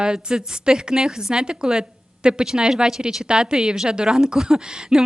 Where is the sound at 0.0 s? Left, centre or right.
Centre.